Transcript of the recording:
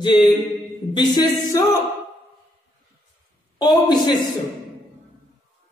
যে বিশেষ্য অবিশেষ্য।